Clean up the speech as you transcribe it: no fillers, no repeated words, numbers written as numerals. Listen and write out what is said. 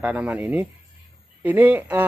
Tanaman ini. Ini